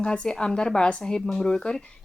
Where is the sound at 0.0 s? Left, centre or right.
Centre.